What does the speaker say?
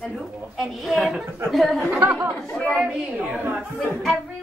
And who? And him. And I share with everyone.